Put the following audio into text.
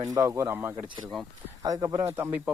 வெண்பாவுக்கு ஒரு அம்மா கிடச்சிருக்கும். அதுக்கப்புறம் தம்பி.